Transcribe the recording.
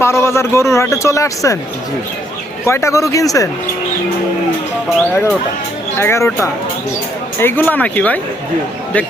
বারোবাজার গরুর হাটে চলে আসছেন। জি। কয়টা গরু কিনছেন? 11টা। 11টা। এইগুলা নাকি ভাই? জি।